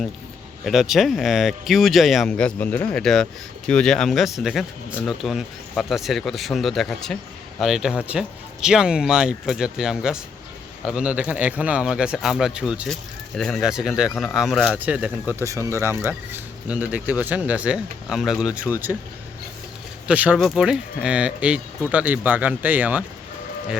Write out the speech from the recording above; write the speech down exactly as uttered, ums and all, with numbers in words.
এটা হচ্ছে কিউজাই আম গাছ বন্ধুরা, এটা কিউজাই আম গাছ। দেখেন নতুন পাতা ছেড়ে কত সুন্দর দেখাচ্ছে। আর এটা হচ্ছে চিয়াংমাই প্রজাতির আম গাছ। আর বন্ধুরা দেখেন এখনও আমার গাছে আমড়া ঝুলছে। দেখেন গাছে কিন্তু এখনও আমড়া আছে, দেখেন কত সুন্দর আমড়া। বন্ধুরা দেখতে পাচ্ছেন গাছে আমড়াগুলো ঝুলছে। তো সর্বোপরি এই টোটাল এই বাগানটাই আমার।